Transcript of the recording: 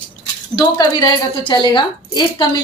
दो का भी रहेगा तो चलेगा, एक का मिल।